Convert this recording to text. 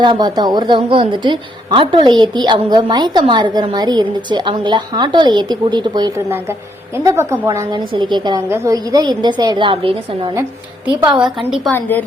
தான் பார்த்தோம், ஒருத்தவங்க வந்துட்டு ஆட்டோல ஏற்றி அவங்க மயக்கமா இருக்கிற மாதிரி இருந்துச்சு, அவங்கள ஆட்டோல ஏற்றி கூட்டிட்டு போயிட்டு இருந்தாங்க, எந்த பக்கம் போனாங்கன்னு சொல்லி கேட்குறாங்க. ஸோ இதை இந்த சைடு தான் அப்படின்னு சொன்னோன்னே தீபாவை கண்டிப்பா அந்த